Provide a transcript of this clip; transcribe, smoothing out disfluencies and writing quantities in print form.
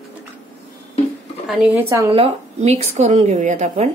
आणि हे चांगलं मिक्स करून घेऊयात आपण.